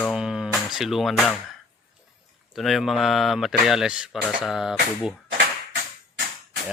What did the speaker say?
Yung silungan lang. Ito na yung mga materyales para sa kubo.